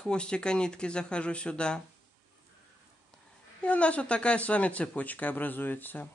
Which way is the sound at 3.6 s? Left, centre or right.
Centre.